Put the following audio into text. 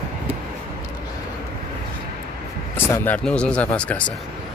Standartni o'zini zapaskasi.